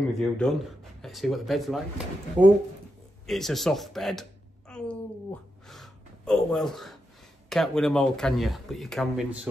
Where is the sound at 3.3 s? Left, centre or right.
Centre.